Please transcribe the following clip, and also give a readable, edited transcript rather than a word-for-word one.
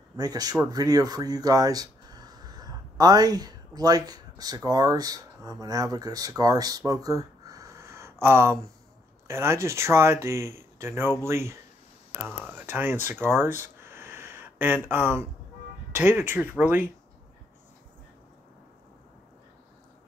Make a short video for you guys. I like cigars. I'm an avid cigar smoker. And I just tried the DeNobili Italian cigars. And tell you the truth, really,